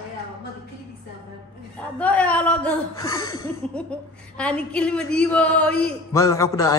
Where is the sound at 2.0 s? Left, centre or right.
Centre.